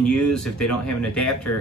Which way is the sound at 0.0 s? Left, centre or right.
Left.